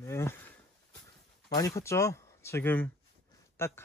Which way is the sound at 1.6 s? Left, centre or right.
Centre.